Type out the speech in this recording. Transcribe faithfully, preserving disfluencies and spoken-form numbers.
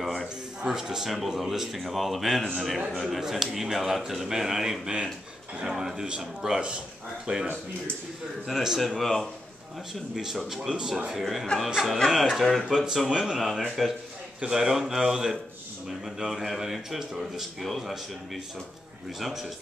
I first assembled a listing of all the men in the neighborhood, and I sent an email out to the men. I need men because I want to do some brush cleanup. Then I said, well, I shouldn't be so exclusive here, you know. So then I started putting some women on there because I don't know that women don't have an interest or the skills. I shouldn't be so presumptuous.